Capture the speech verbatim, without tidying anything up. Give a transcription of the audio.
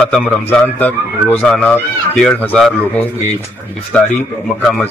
ख़त्म रमज़ान तक रोज़ाना डेढ़ हज़ार लोगों की इफ्तारी मक्का।